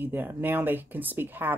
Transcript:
them. Now they can speak highly.